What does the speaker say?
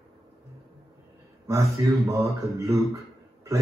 Matthew, Mark, and Luke.